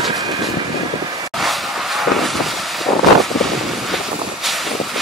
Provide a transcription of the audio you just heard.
(no speech)